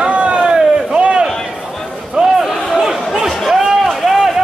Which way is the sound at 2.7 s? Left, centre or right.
Centre.